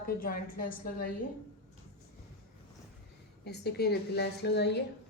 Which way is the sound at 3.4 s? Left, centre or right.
Left.